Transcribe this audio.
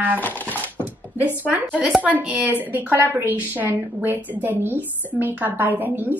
This one. So this one is the collaboration with Deniece, Makeup by Deniece.